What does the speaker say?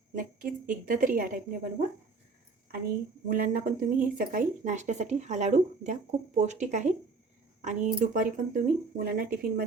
नक्कीच एकदा तरी या टाईपने बनवा आणि मुलांना पण तुम्ही हे सकाळी नाश्त्यासाठी हा लाडू द्या, खूप पौष्टिक आहे. आणि दुपारी पण तुम्ही मुलांना टिफिनमध्ये.